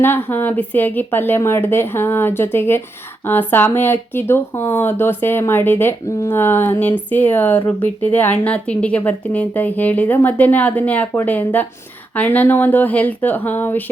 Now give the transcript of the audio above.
ಬಿಸಿಯಾಗಿ ಪಲ್ಯ ಮಾಡಿದೆ, ಜೊತೆಗೆ ಸಾಮೆ ಅಕ್ಕಿದು ದೋಸೆ ಮಾಡಿದೆ, ನೆನೆಸಿ ರುಬ್ಬಿಟ್ಟಿದೆ. ಅಣ್ಣ ತಿಂಡಿಗೆ ಬರ್ತೀನಿ ಅಂತ ಹೇಳಿದ. ಮಧ್ಯಾಹ್ನ ಅದನ್ನೇ ಹಾಕೊಡೆ ಅಂದ. ಅಣ್ಣನೂ ಒಂದು ಹೆಲ್ತ್ ವಿಷಯ.